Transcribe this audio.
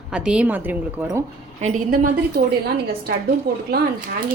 அதே மாதிரி உங்களுக்கு வரும். அண்ட் இந்த மாதிரி தோடெல்லாம் நீங்கள் ஸ்டட்டும் போட்டுக்கலாம் அண்ட் ஹேங்கிங்.